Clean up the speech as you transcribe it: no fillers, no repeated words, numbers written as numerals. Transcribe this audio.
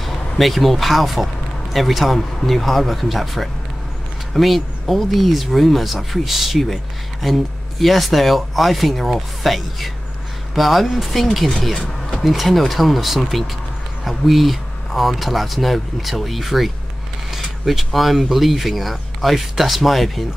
Make it more powerful every time new hardware comes out for it. I mean, all these rumors are pretty stupid, and yes, I think they're all fake, but I'm thinking here, Nintendo are telling us something that we aren't allowed to know until E3, which I'm believing that. That's my opinion.